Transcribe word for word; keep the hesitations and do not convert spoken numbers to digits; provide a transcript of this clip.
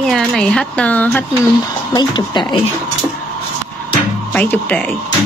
Này hết hết mấy chục tệ, bảy chục tệ.